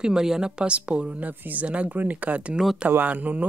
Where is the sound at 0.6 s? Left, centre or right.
Right.